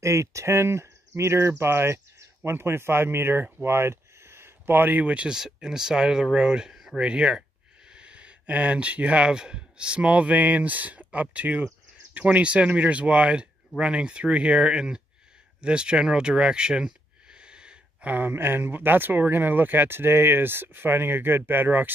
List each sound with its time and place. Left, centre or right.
0.0 s speech: right; by 15.0 s centre
15.6 s a sound: centre
18.1 s speech: right